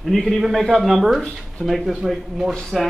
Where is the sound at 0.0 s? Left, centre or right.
Centre.